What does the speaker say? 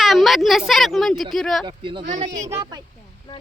मधनं सरक म्हणते की र. टाकते ना. मला ती कापायची.